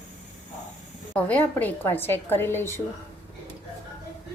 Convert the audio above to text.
હવે આપણે એકવાર ચેક કરી લઈશું.